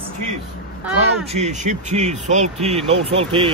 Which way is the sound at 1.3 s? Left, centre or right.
Right.